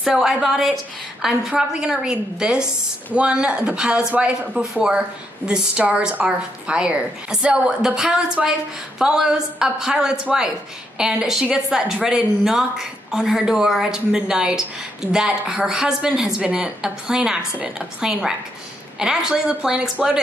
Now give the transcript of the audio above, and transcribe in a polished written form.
So I bought it. I'm probably gonna read this one, The Pilot's Wife, before The Stars Are Fire. So The Pilot's Wife follows a pilot's wife, and she gets that dreaded knock on her door at midnight that her husband has been in a plane accident, a plane wreck. And actually the plane exploded.